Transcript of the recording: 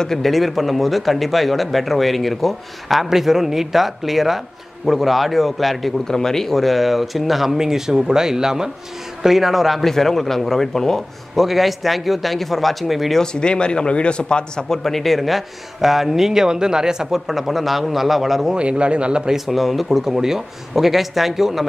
Delivery பண்ணும்போது கண்டிப்பாக இதோட பெட்டர் ஒயரிங் இருக்கும். ஆம்ப்ளிஃபையரும் நீட்டாக கிளியராக உங்களுக்கு ஒரு ஆடியோ கிளாரிட்டி கொடுக்குற மாதிரி ஒரு சின்ன ஹம்மிங் இஷ்யூ கூட இல்லாமல் க்ளீனான ஒரு ஆம்ப்ளிஃபையரை உங்களுக்கு நாங்கள் ப்ரொவைட் பண்ணுவோம். Okay guys, thank you for வாட்சிங் my videos. இதே மாதிரி நம்ம வீடியோஸை பார்த்து சப்போர்ட் பண்ணிகிட்டே இருங்க. நீங்கள் வந்து நிறைய சப்போர்ட் பண்ண பண்ண நாங்களும் நல்லா வளருவோம், எங்களாலையும் நல்ல ப்ரைஸ் வந்து கொடுக்க முடியும். Okay guys, thank you. நம்ம.